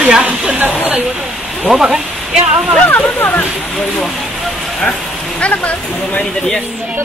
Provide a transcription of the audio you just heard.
Ya. Gak apa kan? Ya, apa? Hah? Enak banget. Sama ini tadi ya.